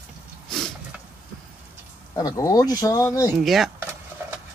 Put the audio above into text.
They're gorgeous, aren't they? Yeah.